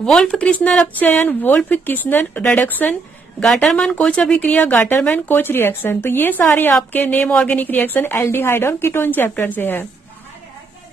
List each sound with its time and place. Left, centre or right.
0.0 s speech: centre
0.5 s a woman's voice: centre
3.4 s a woman's voice: centre; by 9.8 s left